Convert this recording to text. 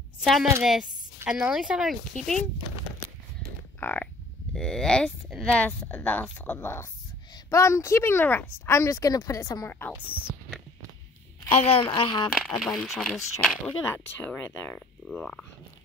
Some of this, and the only stuff I'm keeping are this, this, this, this. But I'm keeping the rest. I'm just going to put it somewhere else. And then I have a bunch on this tray. Look at that toe right there.